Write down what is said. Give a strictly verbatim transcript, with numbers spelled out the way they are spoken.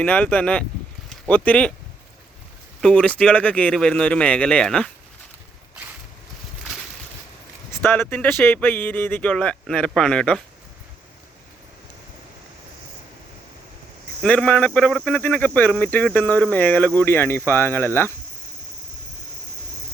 അതിനാൽ തന്നെ ഒത്തിരി ടൂറിസ്റ്റുകളൊക്കെ കയറി വരുന്ന ഒരു മേഖലയാണ്. സ്ഥലത്തിന്റെ ഷേപ്പ് ഈ രീതിക്കുള്ള നിരപ്പാണ് കേട്ടോ. നിർമ്മാണ പ്രവർത്തനത്തിനൊക്കെ പെർമിറ്റ് കിട്ടുന്ന ഒരു മേഖല കൂടിയാണ് ഈ ഭാഗങ്ങളെല്ലാം.